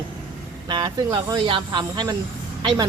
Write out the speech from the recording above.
นะซึ่งเราก็พยายามทำให้มัน